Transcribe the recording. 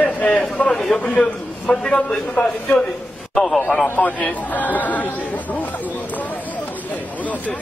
さらに翌週8月5日日曜日、どうぞ掃除。